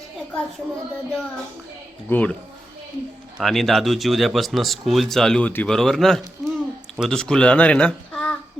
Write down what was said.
1 0 2. Good. आणि दादूची उद्यापासून school चालू होती, बरोबर ना? उद्या तू स्कूलला जाणार आहे ना? हा.